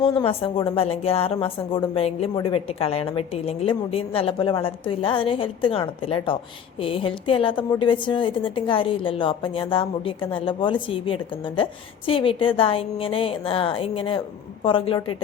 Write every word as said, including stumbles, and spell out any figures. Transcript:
മൂന്ന് മാസം കൂടുമ്പോൾ അല്ലെങ്കിൽ ആറ് മാസം കൂടുമ്പോഴെങ്കിലും മുടി വെട്ടിക്കളയണം. വെട്ടിയില്ലെങ്കിൽ മുടി നല്ലപോലെ വളരത്തുമില്ല, അതിന് ഹെൽത്ത് കാണത്തില്ല കേട്ടോ. ഈ ഹെൽത്തി അല്ലാത്ത മുടി വെച്ച് ഇരുന്നിട്ടും കാര്യമില്ലല്ലോ. അപ്പം ഞാൻ ദാ മുടിയൊക്കെ നല്ലപോലെ ചീവി എടുക്കുന്നുണ്ട്. ചീവിയിട്ട് ദാ ഇങ്ങനെ ഇങ്ങനെ പുറകിലോട്ടിട്ട്.